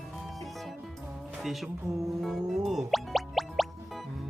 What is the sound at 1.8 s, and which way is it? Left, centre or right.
Music, right.